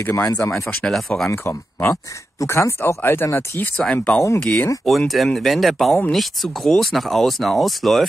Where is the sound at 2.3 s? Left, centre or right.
Left.